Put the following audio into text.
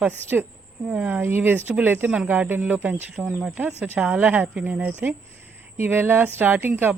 First ఈ vegetable అయితే మన గార్డెన్లో పెంచడం అనమాట. సో చాలా హ్యాపీ నేనైతే. ఈవేళ స్టార్టింగ్.